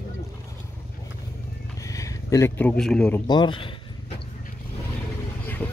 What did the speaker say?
Электро күзгүлөрү бар.